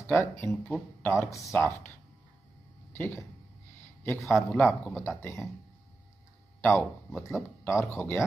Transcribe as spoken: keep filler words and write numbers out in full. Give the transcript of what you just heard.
का input torque shaft, ठीक है। एक फार्मूला आपको बताते हैं, टाउ मतलब टॉर्क हो गया।